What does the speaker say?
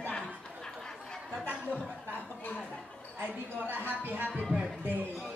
Sa tatlo, tama po na. Ay di Cora, happy, happy birthday.